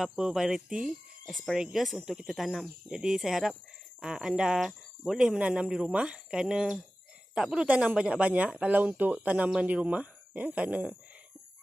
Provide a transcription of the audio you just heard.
Beberapa varieti asparagus untuk kita tanam. Jadi saya harap anda boleh menanam di rumah kerana tak perlu tanam banyak-banyak kalau untuk tanaman di rumah ya, kerana.